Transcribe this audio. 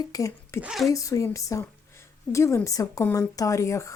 Підписуємося, ділимося в коментарях.